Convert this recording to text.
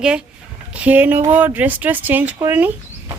আগে খেয়ে নেবো, dress trace change করে নিই।